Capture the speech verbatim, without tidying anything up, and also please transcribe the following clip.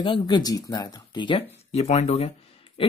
Cricket जीतना है तो, ठीक है, ये पॉइंट हो गया।